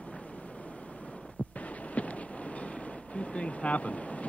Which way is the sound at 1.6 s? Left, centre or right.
Left.